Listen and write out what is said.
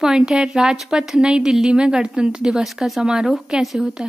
Point है, राजपथ नई दिल्ली में गणतंत्र दिवस का समारोह कैसे होता है?